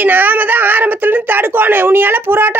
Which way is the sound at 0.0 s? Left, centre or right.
Right.